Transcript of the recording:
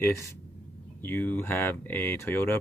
If you have a Toyota